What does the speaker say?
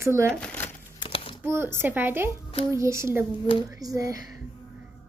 Bu sefer de bu yeşil Labubu bize.